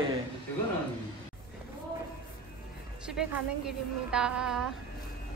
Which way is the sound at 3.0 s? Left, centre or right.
Centre.